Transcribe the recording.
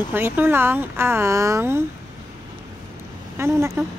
So, ito lang ang ano na to?